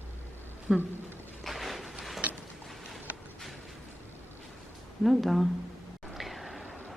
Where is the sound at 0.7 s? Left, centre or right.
Right.